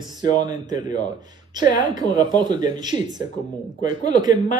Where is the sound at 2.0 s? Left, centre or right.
Centre.